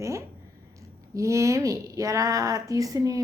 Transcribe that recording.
ఏమి ఎలా తీసిన.